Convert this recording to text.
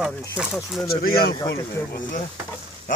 არის შესასვლელები არის გაკეთებული.